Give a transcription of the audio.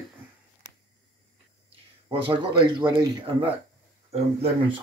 Well, so I've got these ready, and that lemon